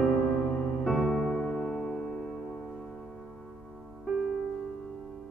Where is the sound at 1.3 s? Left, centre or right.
Centre.